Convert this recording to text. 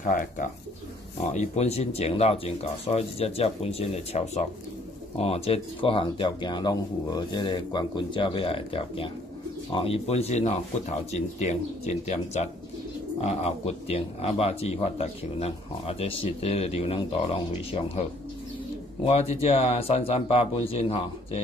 较会到。哦，伊本身前老真够，所以这只鸟本身会超速。哦，这各项条件拢符合这个冠军鸟欲爱的条件。哦，伊本身吼骨头真定，真点实，啊后骨定，啊肉质发达 Q 软，吼啊这食这个柔软度拢非常好。我这只338本身吼，这。